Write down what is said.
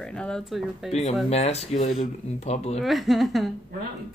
Right now, that's what your face Being emasculated in public. We're not in